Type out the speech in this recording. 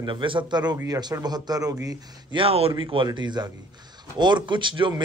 90-70 होगी, 68-72 होगी, या और भी क्वालिटीज़ आ गई। और कुछ जो।